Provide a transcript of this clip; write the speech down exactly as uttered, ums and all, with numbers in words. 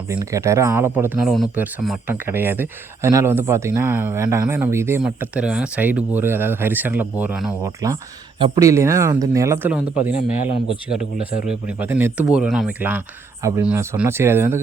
அப்படின்னு கேட்டார். ஆழப்படுத்தினாலும் ஒன்றும் பெருசாக மட்டம் கிடையாது. அதனால் வந்து பார்த்திங்கன்னா வேண்டாங்கன்னா நம்ம இதே மட்டத்தில் வேணால் சைடு போரு, அதாவது ஹரிசனில் போர் வேணால் ஓட்டலாம். அப்படி இல்லைன்னா வந்து நிலத்துல வந்து பார்த்திங்கன்னா மேலே நம்ம கொச்சிக்காட்டுக்குள்ளே சர்வே பண்ணி பார்த்து நெத்து போர் வேணால் அமைக்கலாம் அப்படின்னு நான் சொன்னேன். சரி, அது வந்து.